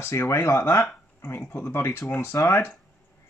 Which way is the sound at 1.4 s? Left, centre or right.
Left.